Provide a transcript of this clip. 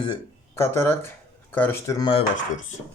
Katarak karıştırmaya başlıyoruz.